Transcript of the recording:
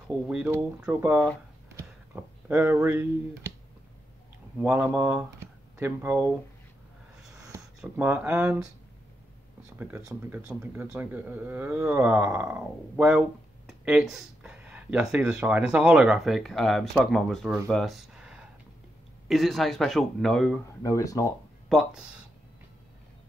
Weedle, Drilbur, Clefairy, Wailmer, Tympole, Slugma, and something good, something good, something good, something good. Oh, well, it's, yeah, see the shine. It's a holographic. Slugma was the reverse. Is it something special? No, no, it's not. But